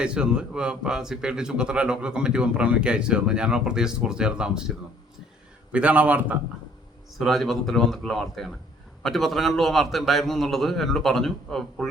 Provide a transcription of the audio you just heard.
അയച്ചു തന്നത്. CPI Chungathara local committee മെമ്പറാണ് എനിക്ക് അയച്ചു തന്നത്. ഞാൻ ആ പ്രദേശത്ത് കുറച്ചു നേരം താമസിച്ചിരുന്നു. അപ്പോൾ ഇതാണ് ആ വാർത്ത, സ്വരാജ് പത്രത്തിൽ വന്നിട്ടുള്ള വാർത്തയാണ്. മറ്റു പത്രങ്ങളിലും ആ വാർത്ത ഉണ്ടായിരുന്നു എന്നുള്ളത് എന്നോട് പറഞ്ഞു. പുള്ളി.